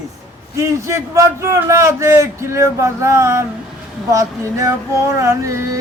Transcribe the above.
কিঞ্চিত মাত্র না দেখিলে বাজান বাতিনে পরানি।